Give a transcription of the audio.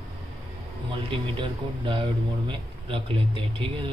Multimeter को diode mode में रख लेते हैं, ठीक है।